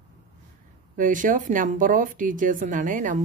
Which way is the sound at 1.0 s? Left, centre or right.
Right.